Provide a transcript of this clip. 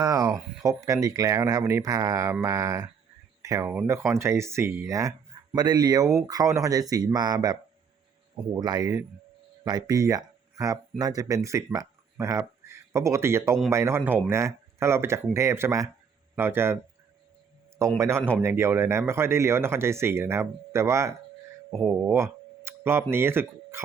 อ้าวพบกันอีกแล้วนะครับ วันนี้พามา แถวนครชัยศรีนะไม่ได้เลี้ยวเข้านครชัยศรีมาแบบ โอ้โหหลาย หลายปีอะครับ น่าจะเป็น10อะนะครับเพราะปกติจะตรงไปนครปฐมนะถ้าเราไปจากกรุงเทพใช่ไหมเราจะ ตรงไปนครปฐมอย่างเดียวเลยนะ ไม่ค่อยได้เลี้ยวนครชัยศรีเลยนะครับ แต่ว่าโอ้โห รอบนี้รู้สึก